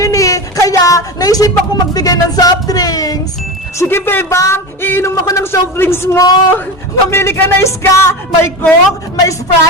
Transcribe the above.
Yun eh. Kaya naisipan ko magbigay ng soft drinks. Sige, Bebang, iinom ako ng soft drinks mo. Mamili ka na, Iska. May Coke, may Sprite.